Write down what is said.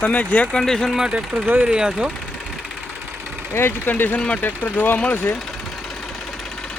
તમે જે કન્ડિશનમાં ટ્રેક્ટર જોઈ રહ્યા છો એ જ કન્ડિશનમાં ટ્રેક્ટર જોવા મળશે.